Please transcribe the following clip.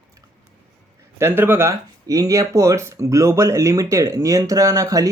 त्यानंतर बघा, India ports global limited नियंत्रणाखाली.